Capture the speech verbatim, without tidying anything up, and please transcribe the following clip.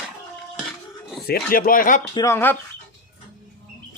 เสร็จเรียบร้อยครับ พี่น้องครับ